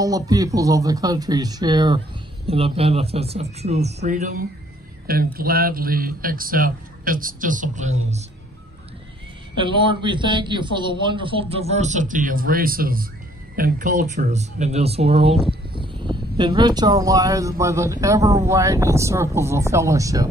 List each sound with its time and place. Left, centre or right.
0.0 s a man's voice: centre; by 7.9 s right
9.6 s a man's voice: right